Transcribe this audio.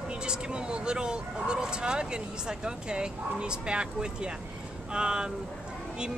You just give him a little tug, and he's like, okay, and he's back with you. He